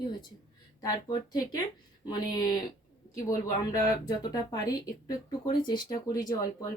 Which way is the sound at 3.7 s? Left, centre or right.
Centre.